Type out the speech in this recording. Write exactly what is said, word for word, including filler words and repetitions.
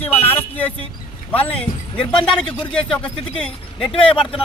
వాళ్ళని అరెస్ట్ చేసి వాళ్ళని నిర్బంధానికి గురి చేసే ఒక స్థితికి నెట్టివేయబడుతున్నారు.